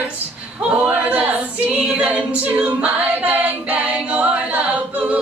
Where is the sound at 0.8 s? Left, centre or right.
Right.